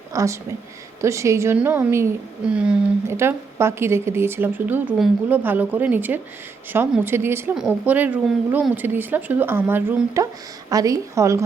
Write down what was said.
আসবে। তো সেই জন্য আমি এটা বাকি রেখে দিয়েছিলাম। শুধু রুমগুলো ভালো করে নিচের সব মুছে দিয়েছিলাম, ওপরের রুমগুলোও মুছে দিয়েছিলাম, শুধু আমার রুমটা আর এই হল।